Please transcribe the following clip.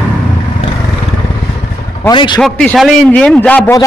অনেক শক্তিশালী ইঞ্জিন, যা বোঝা।